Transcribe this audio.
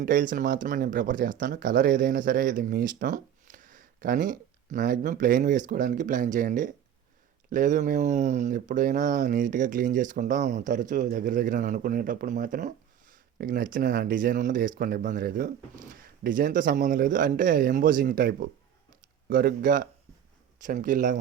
టైల్స్ని మాత్రమే నేను ప్రిఫర్ చేస్తాను. కలర్ ఏదైనా సరే ఇది మీ ఇష్టం, కానీ మ్యాక్సిమం ప్లెయిన్ వేసుకోవడానికి ప్లాన్ చేయండి. లేదు మేము ఎప్పుడైనా నీట్గా క్లీన్ చేసుకుంటాం తరచూ దగ్గర దగ్గర అని అనుకునేటప్పుడు మాత్రం మీకు నచ్చిన డిజైన్ ఉన్నది వేసుకోండి, ఇబ్బంది లేదు. డిజైన్తో సంబంధం లేదు, అంటే ఎంబోజింగ్ టైపు గరుగ్గా చమ్కీల్లాగా.